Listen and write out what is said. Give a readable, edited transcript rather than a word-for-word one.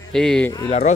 Y la Rosa.